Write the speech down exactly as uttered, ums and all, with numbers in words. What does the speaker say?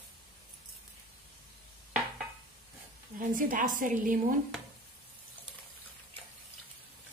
غنزيد عصير الليمون.